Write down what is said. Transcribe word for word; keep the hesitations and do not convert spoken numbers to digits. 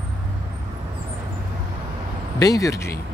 Bem verdinho.